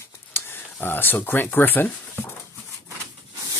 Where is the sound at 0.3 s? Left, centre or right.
Left.